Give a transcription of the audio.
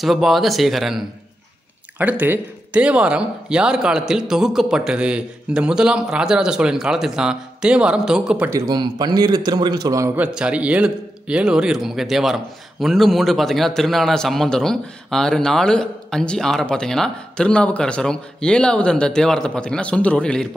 சிவபாத சேகரன். அடுத்து தேவாரம் யார் காலத்தில் தொகுக்கப்பட்டது? இந்த முதலாம் ராஜராஜ சோழன் காலத்தில் தான் தேவாரம் தொகுக்கப்பட்டிருக்கும். 12 திருமுறைகள் சொல்லுவாங்க. ஓகே, சாரி 7 வரை இருக்கும். ஓகே, தேவாரம் 1 3 பார்த்தீங்கன்னா திருஞான சம்பந்தரும், 6 4 5 6 பார்த்தீங்கன்னா திருநாவுக்கரசரும், ஏழாவது அந்த தேவாரத்தை பார்த்தீங்கன்னா சுந்தரரும் எழுதியிருப்பார்.